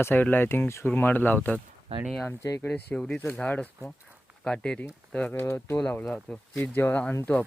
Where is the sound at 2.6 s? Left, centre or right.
Left.